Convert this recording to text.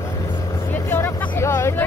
Ya, si orang takut. Ya, ini.